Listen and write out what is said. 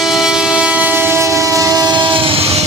(no speech)